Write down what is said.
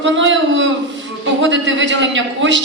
Пропоную погодити виділення коштів.